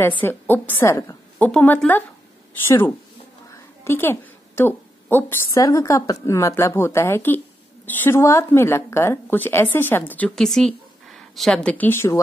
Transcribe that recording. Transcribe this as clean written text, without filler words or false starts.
से उपसर्ग, उप मतलब शुरू, ठीक है, तो उपसर्ग का मतलब होता है कि शुरुआत में लगकर कुछ ऐसे शब्द जो किसी शब्द की शुरुआत।